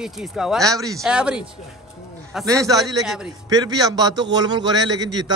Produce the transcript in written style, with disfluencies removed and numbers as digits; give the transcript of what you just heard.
चीज का हुआ। एवरेज। एवरेज। नहीं साजी, लेकिन फिर भी हम बात तो गोलमोल कर रहे हैं, लेकिन जीता।